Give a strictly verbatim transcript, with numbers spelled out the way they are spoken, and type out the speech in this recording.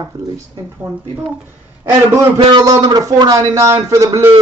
For the Leafs, Antoine Bibeau. And a blue parallel number to four ninety-nine for the Blues.